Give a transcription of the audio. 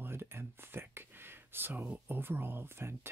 And thick. So overall, fantastic.